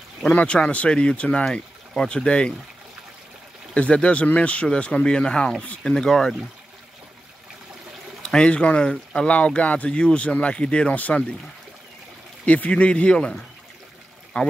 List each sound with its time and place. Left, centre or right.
0.3 s speech: left
3.7 s speech: left
5.9 s speech: centre
8.2 s speech: centre
12.4 s speech: left
14.3 s speech: left